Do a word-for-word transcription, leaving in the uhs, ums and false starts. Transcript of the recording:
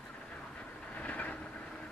(no speech)